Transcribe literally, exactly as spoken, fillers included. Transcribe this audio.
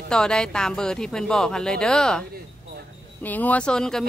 ต่อได้ตามเบอร์ที่เพิ่นบอกกันเลยเด้อ นี่งัวซนก็มี